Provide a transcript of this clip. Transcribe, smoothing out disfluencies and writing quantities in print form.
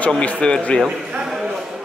On my third reel.